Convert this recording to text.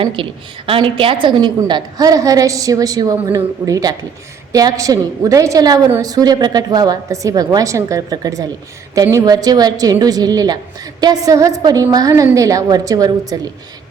केले आणि त्याच अग्निकुंडात हर हर शिव शिव म्हणून उडी टाकली. त्या क्षणी उदयचलावरून सूर्य प्रकट व्हावा तसे भगवान शंकर प्रकट झाले. त्यांनी वरचेवर चेंडू झेललेला त्या सहजपणे महानंदेला वरचेवर उचलले.